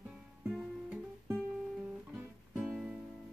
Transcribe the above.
(no speech)